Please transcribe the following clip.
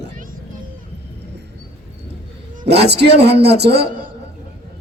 राजकीय भांडणाचं.